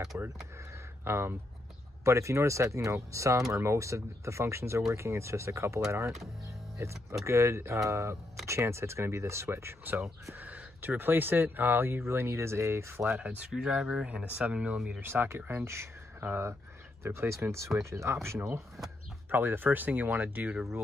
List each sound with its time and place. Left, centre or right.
0.1 s speech: right
10.3 s speech: right
13.1 s speech: centre
15.0 s speech: right